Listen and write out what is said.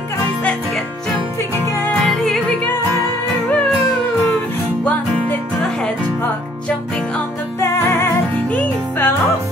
Guys, let's get jumping again. Here we go. Woo! One little hedgehog jumping on the bed. He fell off.